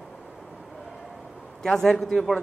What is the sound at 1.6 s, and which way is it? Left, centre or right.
Speech, centre.